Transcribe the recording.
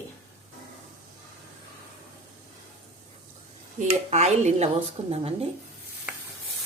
ఈ ఆయిల్ ఇంట్లో పోసుకుందామండి.